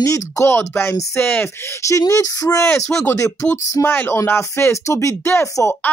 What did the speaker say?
Need God by himself. She need friends wey go dey put smile on her face to be there for her.